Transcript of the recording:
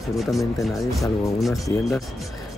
Absolutamente nadie, salvo unas tiendas.